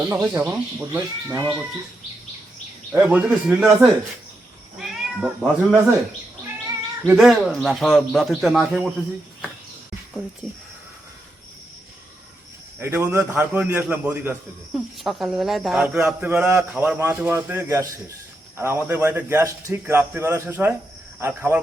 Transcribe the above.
রান্না হয়েছে এখনো? বদমাইশ মেহমা করছিস। এ বলছি কি সিলিন্ডার আছে? ভাড়া সিলিন্ডার আছে? ঠিক দে না, রাত্রিতে না খেয়ে মরতেছি। করেছি। এইটা বন্ধুরা ধার করে নিয়ে আসলাম বৌদির কাছ থেকে। সকালবেলায় ধার। কালকে রাত্রেবেলা খাবার বানাতে বানাতে গ্যাস শেষ, আর আমাদের বাড়িতে গ্যাস ঠিক রাত্রেবেলা শেষ হয়, আর খাবার।